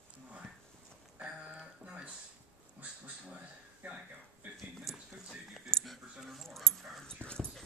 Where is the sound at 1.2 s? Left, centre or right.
Centre.